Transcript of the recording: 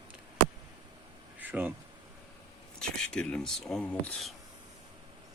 Şu an çıkış gerilimimiz 10 volt.